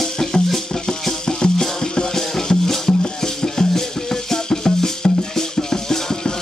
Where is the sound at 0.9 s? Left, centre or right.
Left.